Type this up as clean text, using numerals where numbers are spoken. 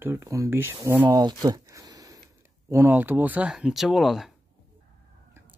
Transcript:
4, 15, 16. 16 bo'lsa necha bo'ladi?